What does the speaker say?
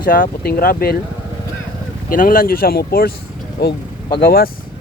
Siya puting gravel. Kinahanglan jud siya mo force og pagawas.